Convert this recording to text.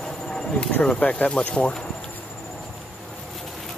Need to trim it back that much more.